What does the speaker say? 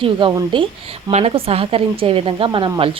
ఉండి మనకు సహకరించే విధంగా మనం మలుచు.